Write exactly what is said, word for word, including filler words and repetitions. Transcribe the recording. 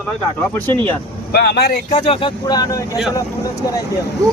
તમારે કાઢવા પડશે ને યાર. પણ અમારે એક જ વખત પુરાવાનો, ગેસ ફૂલ જ કરાવી દેવાનો.